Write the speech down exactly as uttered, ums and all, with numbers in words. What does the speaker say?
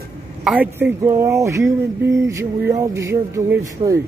I think we're all human beings and we all deserve to live free.